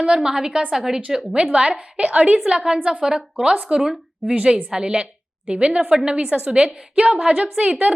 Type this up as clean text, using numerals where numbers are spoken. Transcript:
महाविकास आघाडीचे उमेदवार हे 2.5 लाखांचा फरक क्रॉस करून विजयी झालेले आहेत. देवेंद्र फडणवीस असू देत किंवा भाजपचे इतर.